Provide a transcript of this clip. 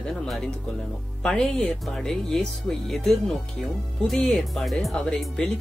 நம்ம அறிந்து கொள்ளணும். பழைய ஏற்பாடு இயேசுவை எதிர்நோக்கியும் புதிய ஏற்பாடு அவரை.